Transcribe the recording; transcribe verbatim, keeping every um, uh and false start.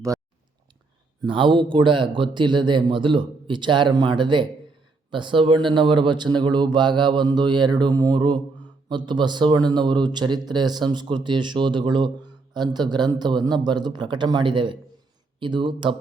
ನಾವು ಕೂಡ ಗೊತ್ತಿಲ್ಲದೆ ಮೊದಲು ವಿಚಾರ ಮಾಡದೆ ಬಸವಣ್ಣನವರ ವಚನಗಳು ಭಾಗ ಒಂದು, ಎರಡು, ಮೂರು ಮತ್ತು ಬಸವಣ್ಣನವರು ಚರಿತ್ರೆ ಸಂಸ್ಕೃತಿಯ ಶೋಧಗಳು ಅಂತ ಗ್ರಂಥವನ್ನು ಬರೆದು ಪ್ರಕಟ ಮಾಡಿದ್ದೇವೆ. ಇದು ತಪ್ಪು.